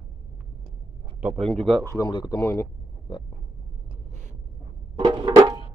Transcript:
Top ring juga sudah mulai ketemu ini. Ya.